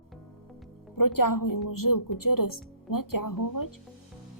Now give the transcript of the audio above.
Протягуємо жилку через натягувач.